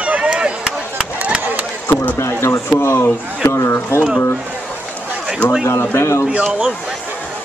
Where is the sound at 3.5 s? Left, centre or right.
Left.